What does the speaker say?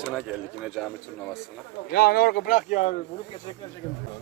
Geldik yine cami turnuvasına. Ya ne orada bırak ya. Vurup geçecekler çekin.